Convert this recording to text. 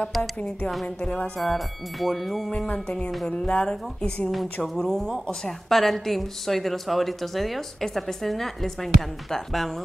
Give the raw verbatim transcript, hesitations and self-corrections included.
Capa definitivamente le vas a dar volumen manteniendo el largo y sin mucho grumo. O sea, para el team soy de los favoritos de Dios, esta pestaña les va a encantar. Vamos.